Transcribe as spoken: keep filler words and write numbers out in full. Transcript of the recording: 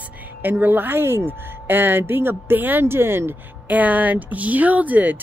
and relying and being abandoned and yielded.